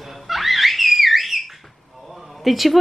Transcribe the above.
Did you